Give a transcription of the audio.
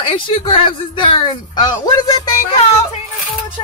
And she grabs this darn, what is that thing called? Container full of